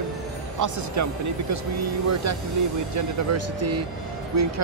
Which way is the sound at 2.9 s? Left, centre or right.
Right.